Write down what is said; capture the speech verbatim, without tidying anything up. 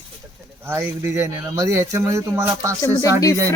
हा एक डिझाईन आहे ना मध्ये, ह्याच्यामध्ये तुम्हाला पाच ते सहा डिझाईन.